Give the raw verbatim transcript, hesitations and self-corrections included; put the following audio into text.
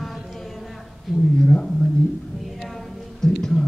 เวระมณี ติฏฐา